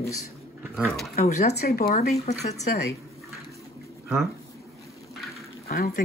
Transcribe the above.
Oh. Oh, does that say Barbie? What's that say? Huh? I don't think.